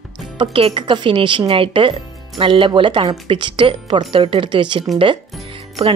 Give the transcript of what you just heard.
അപ്പോൾ കേക്കൊക്കെ ഫിനിഷിംഗ് ആയിട്ട് നല്ലപോലെ തണുപ്പിച്ചിട്ട് പുറത്തോട്ട് എടുത്ത് വെച്ചിട്ടുണ്ട്. അപ്പോൾ.